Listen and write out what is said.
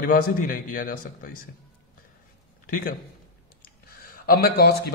परिभाषित ही नहीं किया जा सकता इसे, ठीक है। अब मैं कॉस की।